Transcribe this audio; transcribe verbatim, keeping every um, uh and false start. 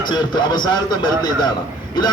ചേർത്തു. അവസാനത്തെ മരുന്ന് ഇതാണ്. ഇതാണ്.